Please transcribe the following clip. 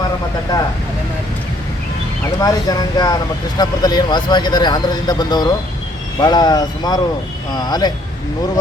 ಮಾರಮ್ಮ ತಂಡ ಅಲೆಮಾರಿ ಜನಾಂಗ ನಮ್ಮ ಕೃಷ್ಣಾಪುರದಲ್ಲಿ ಏನು ವಾಸವಾಗಿದ್ದಾರೆ, ಆಂಧ್ರದಿಂದ ಬಂದವರು ಭಾಳ ಸುಮಾರು ಅಲೆ 100.